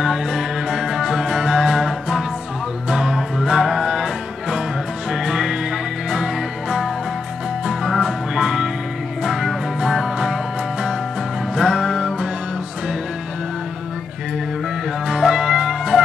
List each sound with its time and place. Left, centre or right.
0.0 s music: centre
2.9 s music: centre
8.0 s music: centre
15.0 s music: centre